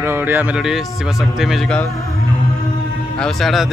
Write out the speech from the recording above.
Odia melody, Shivshakti musical. ଆଉ ସିଆଡ଼େ।